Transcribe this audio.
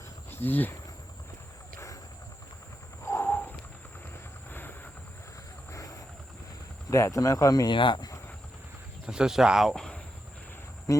อี แดดจะไม่ค่อยมีนะ ตอนเช้าๆ มี